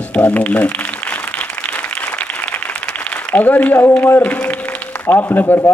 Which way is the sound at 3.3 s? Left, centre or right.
Left.